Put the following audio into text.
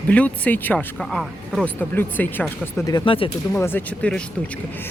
Блюдце і чашка. А, просто блюдце і чашка 119, я думала за 4 штучки.